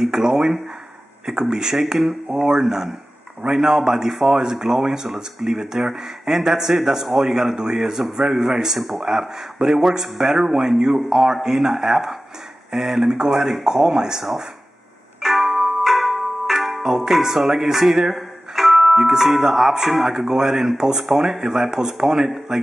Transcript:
Glowing, it could be shaken or none. Right now by default it's glowing, so let's leave it there. And that's it. That's all you got to do here. It's a very, very simple app, but it works better when you are in an app. And let me go ahead and call myself. Okay, so like you can see there, you can see the option. I could go ahead and postpone it. If I postpone it, like